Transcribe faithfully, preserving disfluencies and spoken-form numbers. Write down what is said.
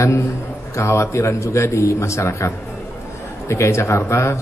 Kekhawatiran juga di masyarakat D K I Jakarta.